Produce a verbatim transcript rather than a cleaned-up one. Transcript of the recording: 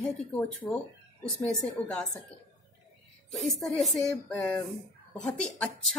है कि कुछ वो उसमें से उगा सके। तो इस तरह से बहुत ही अच्छा।